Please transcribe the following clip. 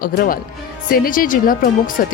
अग्रवाल, सेनेचे जिल्हा प्रमुख सतीश.